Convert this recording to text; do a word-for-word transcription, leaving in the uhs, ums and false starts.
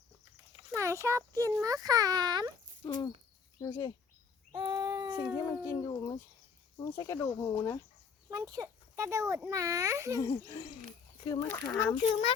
หมาชอบกินมะขาม อืม ดูสิ เออ สิ่งที่มันกินอยู่มันไม่ใช่กระดูกหมูนะ มันคือกระดูดหมา คือมะขาม มันคือมะ